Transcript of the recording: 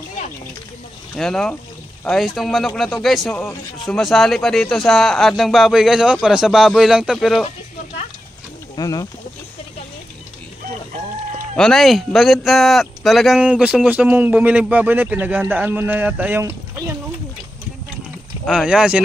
Yan oh. Ayos tong manok na to guys. Sumasali pa dito sa ad ng baboy guys oh. Para sa baboy lang to pero ano. Oh, Nay, bakit na talagang gustong-gusto mong bumili ng baboy na pinaghandaan mo na yata yung Ayan oh. Ah, yan si